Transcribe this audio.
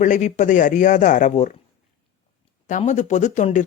விளைவிப்பதை அறியாத அறவோர். தமது பொதுத் தொண்டிற்கு.